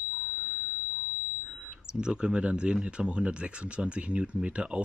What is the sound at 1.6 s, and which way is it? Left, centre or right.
Speech, centre.